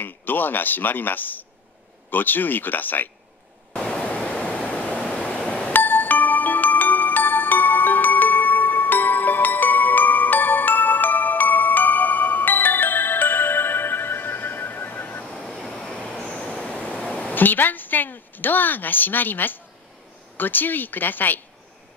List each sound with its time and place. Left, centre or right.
0.0 s speech: left
3.7 s pink noise: centre
5.7 s music: left
15.3 s vehicle: centre
16.2 s train: centre
17.3 s a woman's voice: left